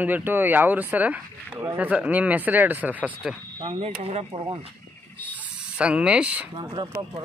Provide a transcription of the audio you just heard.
ಬಂದ್ಬಿಟ್ಟು ಯಾವ ಊರು ಸರ್? ಸರ್, ನಿಮ್ಮ ಹೆಸರು ಹೇಳಿ ಸರ್ ಫಸ್ಟು. ಸಂಗಮೇಶ್. ಸಂಗಮೇಶ್.